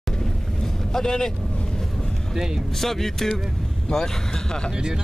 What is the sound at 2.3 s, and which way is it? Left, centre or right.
Speech, centre.